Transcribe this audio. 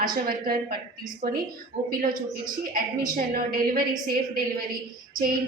ASHA worker తీసుకొని ఓపీలో చూపించి admission, delivery, safe delivery.